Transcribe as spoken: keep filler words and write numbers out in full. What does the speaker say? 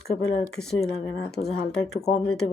পেলে আর কিছুই লাগে না। তো ঝালটা একটু কম দিতে।